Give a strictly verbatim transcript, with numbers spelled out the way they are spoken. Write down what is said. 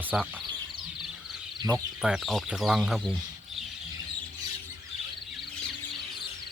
สะ นกแตกออกจากรังครับผม